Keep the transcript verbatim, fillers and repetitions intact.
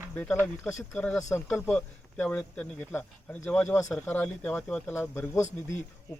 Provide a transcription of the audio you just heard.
बेटाला विकसित करण्याचा संकल्प त्यावेळेस त्यांनी घेतला आणि जेव्हा जेव्हा सरकार आली तेव्हा तेव्हा त्याला भरघोस निधी.